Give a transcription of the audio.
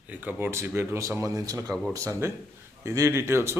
ఈ కబోర్డ్స్, ఈ బెడ్రూమ్ సంబంధించిన కబోర్డ్స్ అండి. ఇది డీటెయిల్స్.